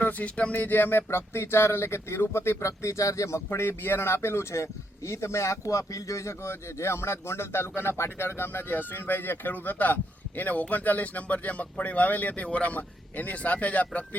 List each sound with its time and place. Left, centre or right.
0.0 s speech: left
0.6 s speech: left